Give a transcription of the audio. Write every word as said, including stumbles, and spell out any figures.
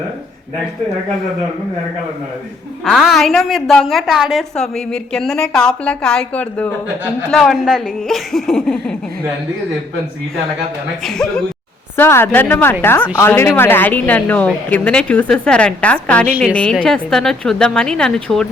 Next వెనకాల చేద్దాం అనుకుని వెనకాల ఉన్నారు అది. ఆ, అయినా మీరు దొంగట ఆడారు స్వామి. మీరు కిందనే కాపలా కాయకూడదు, ఇంట్లో ఉండాలి. నేను అందుకే చెప్పాను, సీట్ వెనక వెనక సీట్లో. సో అదన్నమాట. ఆల్రెడీ మా డాడీ నన్ను కిందనే చూసేసారంట, కానీ నేను ఏం చేస్తానో చూద్దామని నన్ను చూడ.